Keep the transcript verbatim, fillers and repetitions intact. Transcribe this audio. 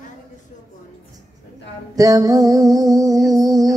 تموت.